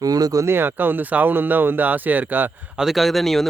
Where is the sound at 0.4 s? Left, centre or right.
Right.